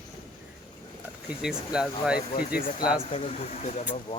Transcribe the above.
Physics class ভাই, physics class. থেকে ঘুরতে যাবো।